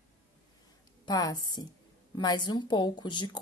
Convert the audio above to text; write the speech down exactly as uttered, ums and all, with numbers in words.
Passe mais um pouco de